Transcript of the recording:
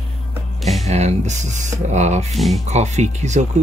And this is from Coffee Kizoku.